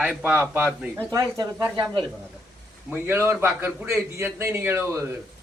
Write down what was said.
काय पाहत नाही. नाही, तुझी तब्येत फार जाम झाली पण आता. मग येळावर भाकर कुठे येते? येत नाही ना येळावर.